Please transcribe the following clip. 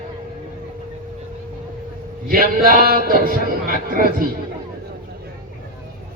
જેમના દર્શન માત્રથી.